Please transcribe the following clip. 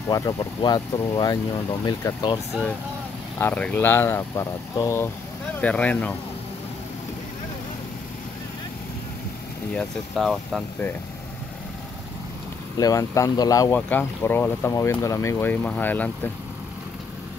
4x4, año 2014, arreglada para todo terreno. Y ya se está bastante levantando el agua acá, por ahora la estamos viendo el amigo ahí más adelante.